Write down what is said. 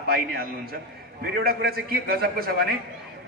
पाइ नै हाल्नुहुन्छ। फेरि एउटा कुरा चाहिँ के गजबको छ भने।